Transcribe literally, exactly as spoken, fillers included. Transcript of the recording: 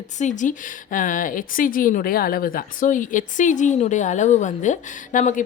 HCG ஹெச்சிஜியினுடைய அளவு தான். So ஹெச்சிஜியினுடைய அளவு வந்து நமக்கு.